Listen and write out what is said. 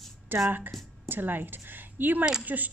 Dark to light. You might just